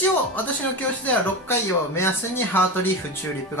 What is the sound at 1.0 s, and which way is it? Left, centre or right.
Speech, centre.